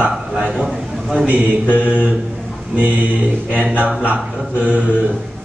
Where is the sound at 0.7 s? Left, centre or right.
Centre.